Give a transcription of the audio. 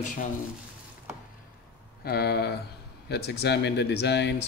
Siyang, let's examine the design.